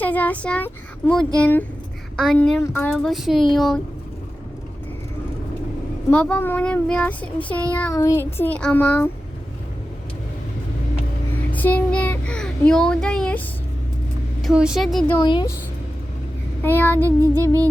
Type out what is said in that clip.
Arkadaşlar, bugün annem araba sürüyor. Babam ona biraz bir şeyler öğretti ama şimdi yoldayız. Turşa gidiyoruz. Herhalde gidebiliriz.